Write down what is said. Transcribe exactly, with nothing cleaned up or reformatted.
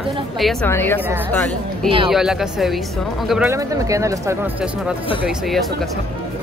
Ellas se van a ir a su hostal y yo a la casa de Viso. Aunque probablemente me quede en el hostal con ustedes un rato hasta que Viso llegue a su casa.